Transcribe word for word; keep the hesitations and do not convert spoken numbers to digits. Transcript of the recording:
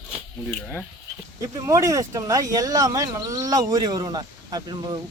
முடியுதா? இப்படி மூடி வச்சிட்டோம்னா எல்லாமே நல்லா ஊறி வரும்ண்ணா. அப்படி நம்ம.